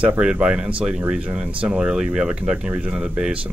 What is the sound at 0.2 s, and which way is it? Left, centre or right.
Speech, centre.